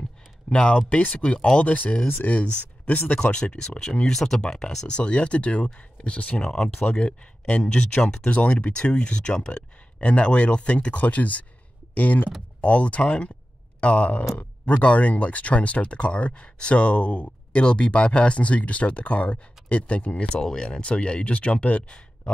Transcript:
Now, basically all this is, is this is the clutch safety switch, and you just have to bypass it. So all you have to do is just, you know, unplug it and just jump. There's only to be two, you just jump it. And that way it'll think the clutch is in all the time, regarding like trying to start the car. So it'll be bypassed, and so you can just start the car, it thinking it's all the way in. And so yeah, you just jump it.